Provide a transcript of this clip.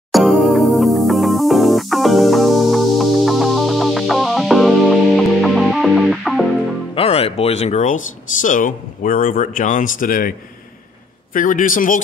All right, boys and girls, so we're over at John's today. Figure we'd do some